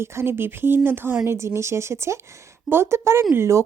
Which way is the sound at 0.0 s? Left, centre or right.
Right.